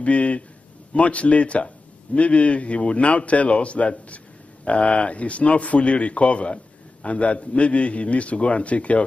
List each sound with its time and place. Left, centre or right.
0.0 s speech: left